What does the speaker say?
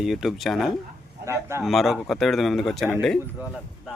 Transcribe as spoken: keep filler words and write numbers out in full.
YouTube channel. మరొక కొత్త video మీ ముందుకు వచ్చానండి.